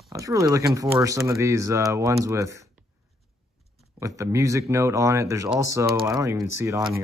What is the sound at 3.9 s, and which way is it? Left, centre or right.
Speech, centre.